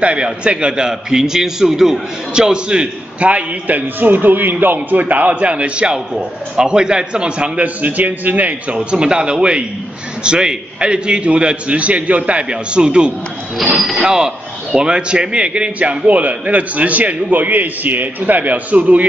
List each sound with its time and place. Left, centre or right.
0.0 s a man's voice: right
3.3 s a man's voice: right
8.7 s a man's voice: centre
13.7 s speech: centre
14.0 s a man's voice: centre; by 19.0 s right